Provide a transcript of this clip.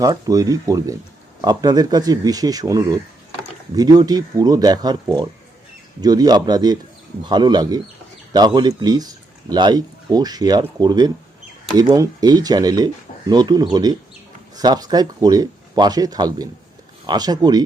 সার তৈরি করবেন। আপনাদের কাছে বিশেষ অনুরোধ, ভিডিওটি পুরো দেখার পর যদি আপনাদের ভালো লাগে তাহলে please like O share করবেন এবং এই চ্যানেলে নতুন হলে সাবস্ক্রাইব করে পাশে থাকবেন। আশা করি।